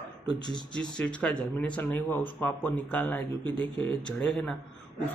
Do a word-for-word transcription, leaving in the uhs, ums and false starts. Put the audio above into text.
तो जिस जिस सीड्स का जर्मिनेशन नहीं हुआ उसको आपको निकालना है, क्योंकि देखिए ये जड़ें है ना, उस।